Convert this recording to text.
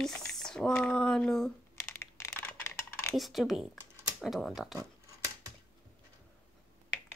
This one is too big. I don't want that one.